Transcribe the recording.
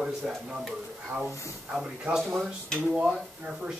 What is that number? How many customers do we want in our first